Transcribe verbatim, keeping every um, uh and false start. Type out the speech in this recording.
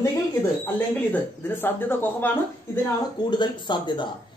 ഒന്നുകിൽ ഇത് അല്ലെങ്കിൽ ഇത്. ഇതിന് സാധ്യത കുറവാണ്, ഇതിനാണ് കൂടുതൽ സാധ്യത.